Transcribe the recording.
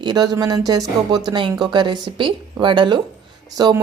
ఈరోజు మనం చేసుకోబోతున్న ఇంకొక రెసిపీ వడలు. సో